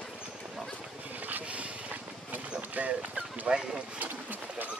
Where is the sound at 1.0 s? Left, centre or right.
Right.